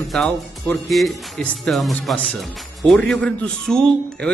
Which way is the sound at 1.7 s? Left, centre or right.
Centre.